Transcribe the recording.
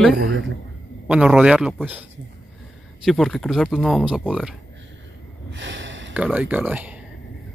Rodearlo. Bueno, rodearlo, pues. Sí, porque cruzar pues no vamos a poder. Caray, caray.